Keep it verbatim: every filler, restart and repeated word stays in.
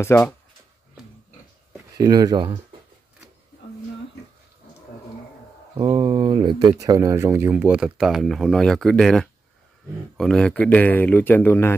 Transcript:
Sao? Xin lỗi rồi. Ô, lời tết chờ là rong dùng bùa tạt tàn, hôm nay cứ để nè. Hôm nay cứ để lúa chân tôi na.